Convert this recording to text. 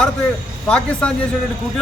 పాకిస్తాన్ చేసేటువంటి కుటిల.